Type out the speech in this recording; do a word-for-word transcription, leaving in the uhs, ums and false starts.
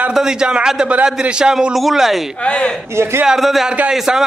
Ardadii jaamacadda Banaadir Shaamow lagu laayey iyo kii ardadii harka ay saama.